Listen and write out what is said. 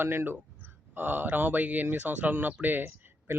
12 రమాబాయికి 8 సంవత్సరాలు ఉన్నప్పుడే.